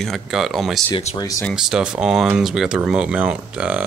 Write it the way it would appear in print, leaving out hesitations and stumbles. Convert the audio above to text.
I got all my CXRacing stuff on. We got the remote mount